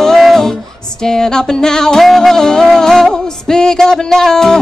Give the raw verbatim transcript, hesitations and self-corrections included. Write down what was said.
Stand up now, oh, speak up now.